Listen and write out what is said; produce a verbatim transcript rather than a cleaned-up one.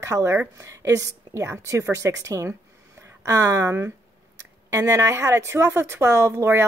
Color is, yeah, two for sixteen. Um, and then I had a two off of twelve L'Oreal.